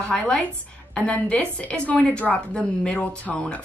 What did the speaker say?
Highlights, and then this is going to drop the middle tone.